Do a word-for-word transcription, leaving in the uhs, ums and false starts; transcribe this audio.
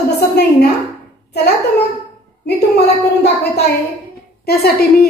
बसत नाही ना? चला तर मग मी तुम्हाला करून दाखवत आहे. त्यासाठी मी.